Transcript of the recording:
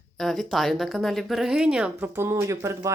Вітаю на каналі Берегиня. Пропоную придбати.